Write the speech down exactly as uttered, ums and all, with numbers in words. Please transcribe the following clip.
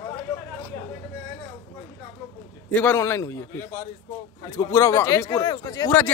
एक बार ऑनलाइन हुई है फिर इसको पूरा पूरा पूरा।